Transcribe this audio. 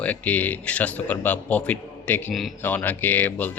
একটি স্বাস্থ্যকর বা প্রফিট টেকিং অনেকে বলতে।